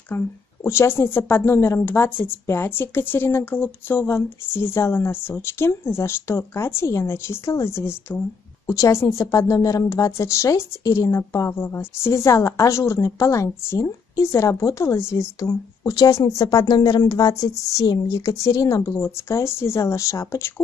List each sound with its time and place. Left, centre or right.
0.1 s speech: left
15.8 s speech: left
16.6 s speech: left